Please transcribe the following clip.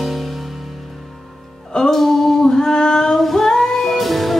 Oh, how I